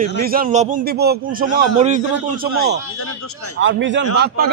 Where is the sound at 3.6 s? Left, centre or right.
Right.